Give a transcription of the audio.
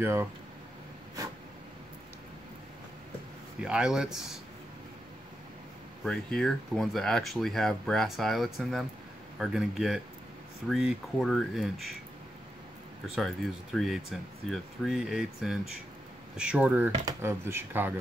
Go. The eyelets right here, the ones that actually have brass eyelets in them, are going to get 3/4 inch, or sorry, these are 3/8 inch. These are 3/8 inch, the shorter of the Chicago.